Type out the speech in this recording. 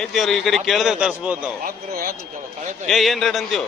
ಐತಿ ಅವ್ರು ಈ ಕಡೆ ಕೇಳಿದ್ರೆ ತರಿಸ್ಬೋದು ನಾವು. ಏನ್ ರೇಟ್ ಅಂತೀವಿ?